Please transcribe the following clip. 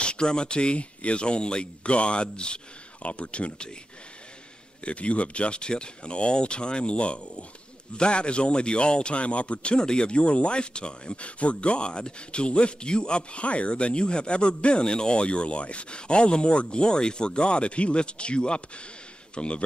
Extremity is only God's opportunity. If you have just hit an all-time low, that is only the all-time opportunity of your lifetime for God to lift you up higher than you have ever been in all your life. All the more glory for God if he lifts you up from the